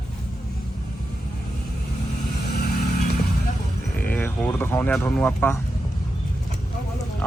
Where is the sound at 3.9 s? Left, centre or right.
Centre.